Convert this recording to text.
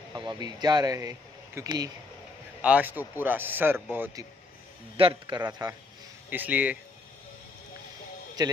हम अभी जा रहे हैं क्योंकि आज तो पूरा सर बहुत ही दर्द कर रहा था, इसलिए। चले।